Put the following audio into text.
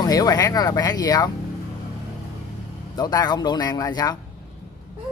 Hiểu bài hát đó là bài hát gì không? Độ ta không độ nàng là sao?